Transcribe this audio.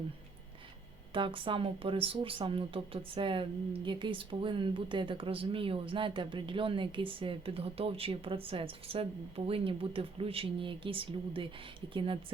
Так само по ресурсам, ну, тобто це якийсь повинен бути, я так розумію, знаєте, определенний якийсь підготовчий процес. Все повинні бути включені якісь люди, які над цим.